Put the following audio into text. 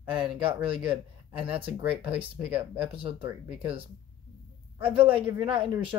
And it got really good. And that's a great place to pick up episode 3, because I feel like if you're not into a show,